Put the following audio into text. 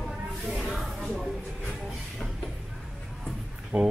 โอ้